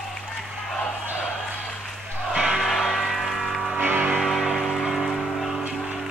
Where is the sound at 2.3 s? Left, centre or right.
Centre.